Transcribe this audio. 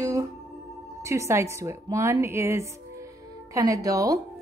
Two sides to it. One is kind of dull.